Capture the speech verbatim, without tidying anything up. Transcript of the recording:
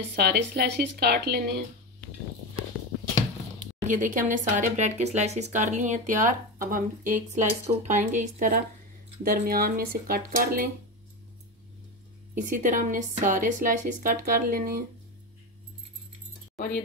सारे स्लाइसेस काट लेने हैं। ये देखिए हमने सारे ब्रेड के स्लाइसेस कर लिए हैं तैयार। अब हम एक स्लाइस को उठाएंगे, इस तरह दरमियान में से कट कर लें। इसी तरह हमने सारे स्लाइसेस कट कर लेने हैं। और ये।